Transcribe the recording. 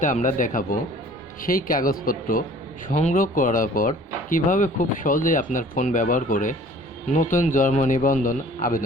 আমরা দেখাবো সেই কাগজপত্র সংগ্রহ করার পর কিভাবে খুব সহজেই আপনার ফোন ব্যবহার করে নতুন জন্ম নিবন্ধন আবেদন।